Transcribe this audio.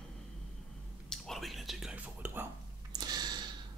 What are we going to do going forward? Well,